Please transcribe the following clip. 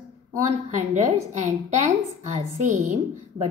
On hundreds and tens are same, but